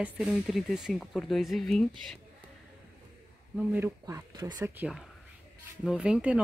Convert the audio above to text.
Ester 1,35 por 2,20. Número 4, essa aqui, ó. 99.